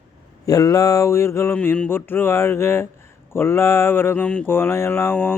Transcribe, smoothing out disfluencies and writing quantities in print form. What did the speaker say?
எல்லா உயிர்களும் இன்புற்று வாழ்க. கொல்லா விரதம் கோலையெல்லாம்.